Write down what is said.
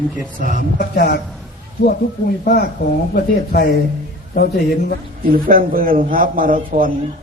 เขต3จากทั่วทุกภูมิภาคของประเทศไทย เราจะเห็น Elephant World Half Marathon.